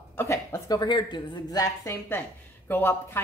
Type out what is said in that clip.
Okay, let's go over here, do this exact same thing. Go up kind